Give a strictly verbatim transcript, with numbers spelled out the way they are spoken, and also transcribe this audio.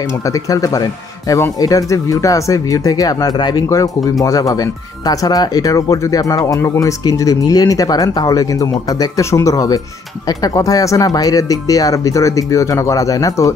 এই মোডটাতে খেলতে পারেন এবং এটার যে ভিউটা আছে, ভিউ থেকে আপনারা ড্রাইভিং করেও খুবই মজা পাবেন। তাছাড়া এটার উপর যদি আপনারা অন্য কোনো স্কিন যদি মিলিয়ে নিতে পারেন তাহলে কিন্তু মোডটা দেখতে সুন্দর হবে। একটা কথাই আছে না, বাইরের দিক দিয়ে আর ভিতরের দিক বিবেচনা করা যায় না, তো।